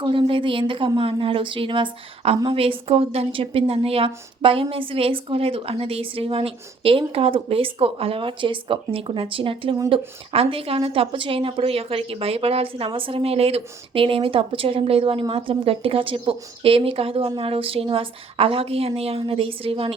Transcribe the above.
వేసుకోవడం లేదు ఎందుకమ్మా అన్నాడు శ్రీనివాస్. అమ్మ వేసుకోవద్దని చెప్పింది అన్నయ్య, భయం వేసి వేసుకోలేదు అన్నది శ్రీవాణి. ఏం కాదు వేసుకో, అలవాటు చేసుకో, నీకు నచ్చినట్లు ఉండు. అంతేకాని తప్పు చేయనప్పుడు ఒకరికి భయపడాల్సిన అవసరమే లేదు. నేనేమీ తప్పు చేయడం లేదు అని మాత్రం గట్టిగా చెప్పు, ఏమీ కాదు అన్నాడు శ్రీనివాస్. అలాగే అన్నయ్య అన్నది శ్రీవాణి.